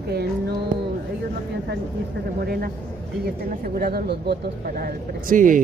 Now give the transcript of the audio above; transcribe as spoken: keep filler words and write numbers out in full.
Que no, ellos no piensan irse de Morena y estén asegurados los votos para el presupuesto. Sí.